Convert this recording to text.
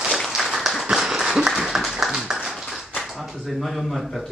Hát ez egy nagyon nagy Petőfi.